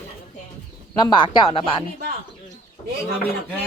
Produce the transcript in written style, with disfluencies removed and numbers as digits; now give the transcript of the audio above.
ลำบากเจ้าละบาดนี้ เออมีน้ำแข็ง